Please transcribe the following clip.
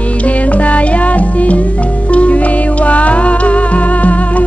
လင်သာယာတင်ရွှေဝါ။